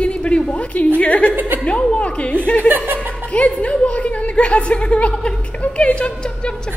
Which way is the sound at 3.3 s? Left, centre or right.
Left.